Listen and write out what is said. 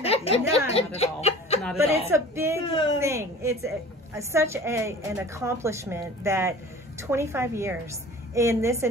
None. Not at all. Not at all. But it's a big thing. It's such an accomplishment that 25 years in this.